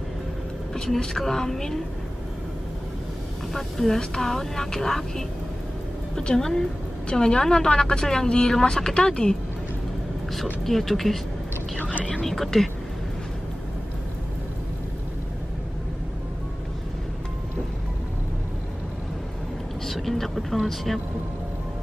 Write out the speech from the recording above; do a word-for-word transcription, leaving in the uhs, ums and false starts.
Berjenis kelamin empat belas tahun laki-laki. Jangan, jangan-jangan hantu anak kecil yang di rumah sakit tadi. So, dia tuh guys, dia kayaknya ngikut deh. So, ini takut banget sih aku.